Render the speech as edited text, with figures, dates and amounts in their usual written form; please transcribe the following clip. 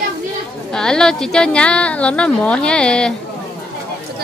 À lo chỉ cho nhá lo nó mỏ nhá.